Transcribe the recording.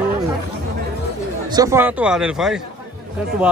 O senhor faz uma toada, não faz?